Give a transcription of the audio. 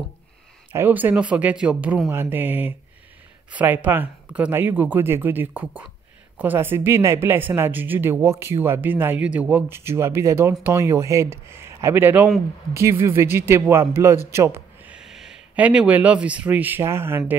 I hope say no forget your broom and fry pan, because now you go go there, go dey cook. Because as e be now, e be like say na juju dey work you, abi na you dey work juju, abi they don turn your head, abi they don give you vegetable and blood chop. Anyway, love is rich, yeah, and.